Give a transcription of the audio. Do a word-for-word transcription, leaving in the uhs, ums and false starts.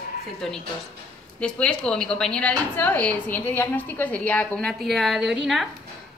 Cetónicos. Después, como mi compañero ha dicho, el siguiente diagnóstico sería con una tira de orina.